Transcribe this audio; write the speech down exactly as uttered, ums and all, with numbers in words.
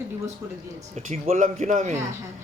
Divorce করে দিয়েছে। তো ঠিক বললাম কি না আমি? হ্যাঁ হ্যাঁ।